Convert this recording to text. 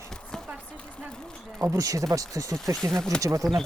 Zobacz, coś jest na górze. Obróć się, zobacz, coś jest na górze, trzeba to na